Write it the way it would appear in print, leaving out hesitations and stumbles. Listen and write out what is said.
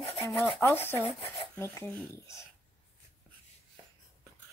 And we'll also make these.